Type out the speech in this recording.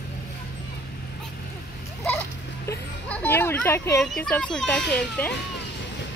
ये उल्टा खेलती, सब उल्टा खेलते हैं।